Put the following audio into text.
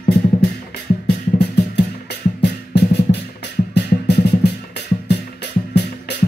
(no speech)